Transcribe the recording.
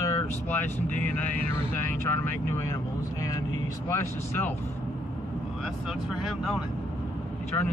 They're splicing DNA and everything, trying to make new animals, and he spliced himself. Well, that sucks for him, don't it? He turned